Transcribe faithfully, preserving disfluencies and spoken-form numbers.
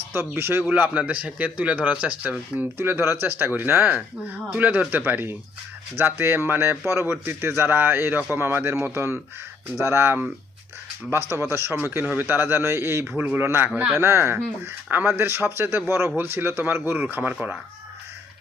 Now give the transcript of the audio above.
বাস্তব বিষয়গুলো আপনাদের সাথে তুলে ধরার চেষ্টা তুলে ধরার চেষ্টা করি না, হ্যাঁ। তুলে ধরতে পারি, যাতে মানে পরবর্তীতে যারা এরকম আমাদের মতন যারা বাস্তবতার সম্মুখীন হবে তারা যেন এই ভুলগুলো না করে, তাই না? হুম। আমাদের সবচেয়ে বড় ভুল ছিল তোমার গরুর খামার করা।